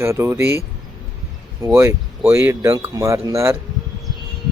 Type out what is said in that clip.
જરૂરી હોય કોઈ ડંખ મારનાર.